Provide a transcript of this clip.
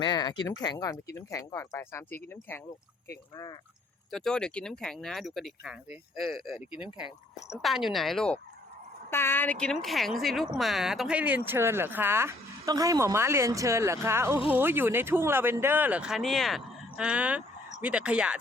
แม่อ่ะกินน้ำแข็งก่อนไปกินน้ำแข็งก่อนไปสามสีกินน้ำแข็งลูกเก่งมากโจโจ้เดี๋ยวกินน้ำแข็งนะ ดูกระดิกหางสิเออเออเดี๋ยวกินน้ำแข็งน้ำตาลอยู่ไหนลูก ตาลกินน้ำแข็งสิลูกหมาต้องให้เรียนเชิญเหรอคะ ต้องให้หมอม้าเรียนเชิญเหรอคะโอ้โหอยู่ในทุ่งลาเวนเดอร์เหรอคะเนี่ยฮะมีแต่ขยะ